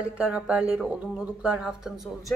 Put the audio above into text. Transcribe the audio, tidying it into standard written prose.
Haberleri, olumluluklar haftanız olacak.